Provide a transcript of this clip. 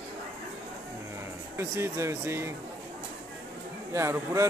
जय मसीह, जय मसीह। यहाँ हाम्रो पुरा।